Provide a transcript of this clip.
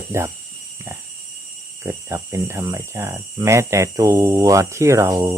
ดับนะ เกิดดับเป็นธรรมชาติ แม้แต่ตัวที่เรา